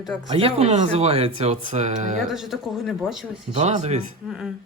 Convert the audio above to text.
Так, А як воно ставиться. називається оце? Я навіть такого не бачила, якщо чесно. Да, дивись. Мгм.